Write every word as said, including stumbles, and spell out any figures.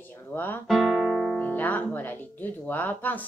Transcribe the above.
Deuxième doigt. Et là, voilà, les deux doigts. Pensez.